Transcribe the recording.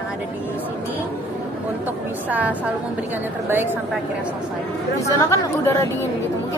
Ada di sini untuk bisa selalu memberikan yang terbaik sampai akhirnya selesai. Di sana kan udara dingin gitu, mungkin.